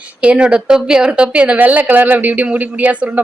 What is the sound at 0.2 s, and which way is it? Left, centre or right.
A woman's voice, centre.